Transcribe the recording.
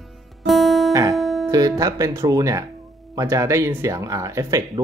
คือถ้าเป็น True เนี่ย มันจะได้ยินเสียงเอฟเฟกต์